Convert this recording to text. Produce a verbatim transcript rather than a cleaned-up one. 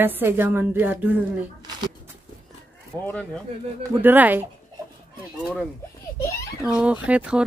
W C zaman jadul nih. Horen, ya. Boerderij. Horen. Oh, het.